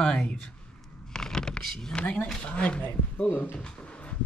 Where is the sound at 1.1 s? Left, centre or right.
Centre.